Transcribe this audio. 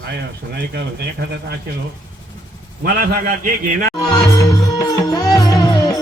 काय असं नाही का म्हणते एखादा असेल हो. मला सांगा, जे घेणार.